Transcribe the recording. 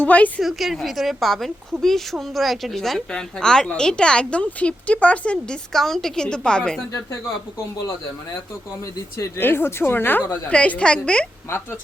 Dubai সিল্কের ভিতরে পাবেন, খুবই সুন্দর একটা ডিজাইন। আর এটা একদম 50% ডিসকাউন্টে কিন্তু পাবেন। 50% থেকে আপু কম বলা যায়, মানে এত কমে দিচ্ছে। এই হচ্ছে ওড়না, প্রাইস থাকবে মাত্র।